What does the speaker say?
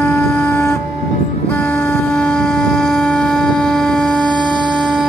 (no speech)